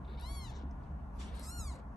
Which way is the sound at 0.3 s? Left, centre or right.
Centre.